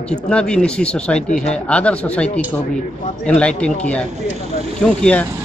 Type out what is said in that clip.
जितना भी निशी सोसाइटी है, अदर सोसाइटी को भी एनलाइटन किया। क्यों किया?